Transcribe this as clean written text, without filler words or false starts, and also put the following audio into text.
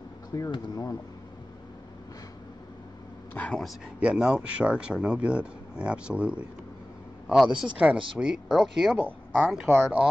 Clearer than normal. I don't want to see. Yeah, no, sharks are no good. Absolutely. Oh, this is kind of sweet. Earl Campbell, on card.